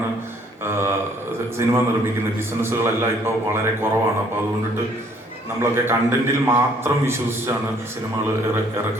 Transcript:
Cinema നിർമ്മിക്കുന്നത്. ബിസിനസ്സുകളെല്ലാം ഇപ്പോൾ വളരെ കുറവാണ്. അപ്പോൾ അതുകൊണ്ടിട്ട് നമ്മളൊക്കെ കണ്ടന്റിൽ മാത്രം വിശ്വസിച്ചാണ് സിനിമകൾ ഇറക്കുന്നത്.